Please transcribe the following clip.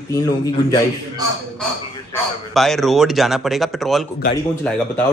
3 लोगों की गुंजाइश। बाय रोड जाना पड़ेगा, पेट्रोल गाड़ी कौन चलाएगा बताओ?